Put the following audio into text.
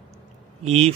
E.